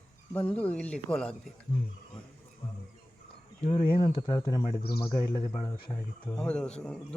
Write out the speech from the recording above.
ಬಂದು ಇಲ್ಲಿ ಕೋಲ ಆಗಬೇಕು. ಇವರು ಏನಂತ ಪ್ರಾರ್ಥನೆ ಮಾಡಿದರು? ಮಗ ಇಲ್ಲದೆ ಭಾಳ ವರ್ಷ ಆಗಿತ್ತು. ಹೌದು.